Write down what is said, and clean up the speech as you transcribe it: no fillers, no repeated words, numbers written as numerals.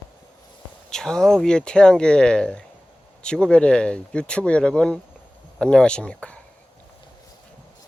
저 위에 태양계 지구별의 유튜브 여러분 안녕하십니까?